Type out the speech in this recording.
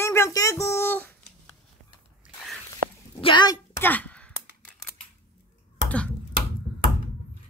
병 깨고. 야, 자. 자.